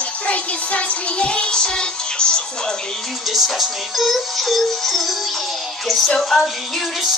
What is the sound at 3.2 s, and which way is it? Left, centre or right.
Music, centre.